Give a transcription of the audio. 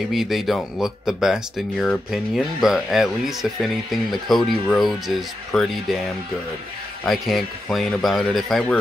Maybe they don't look the best in your opinion, but at least, if anything, the Cody Rhodes is pretty damn good. I can't complain about it. If I were